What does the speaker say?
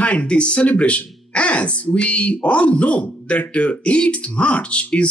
Behind this celebration? As we all know that 8th March is